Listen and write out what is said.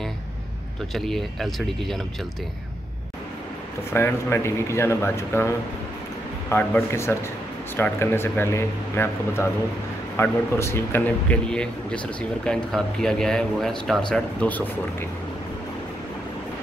तो चलिए LCD की जानिब चलते हैं। तो फ्रेंड्स, मैं टीवी की जानिब आ चुका हूँ। हॉटबर्ड की सर्च स्टार्ट करने से पहले मैं आपको बता दूँ, हॉटबर्ड को रिसीव करने के लिए जिस रिसीवर का इंतखाब किया गया है वो है star set 204K।